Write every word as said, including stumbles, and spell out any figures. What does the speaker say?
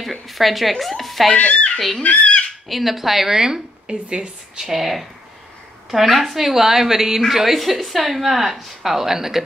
Frederick's favourite things in the playroom is this chair. Don't ask me why, but he enjoys it so much. Oh, and the guitar.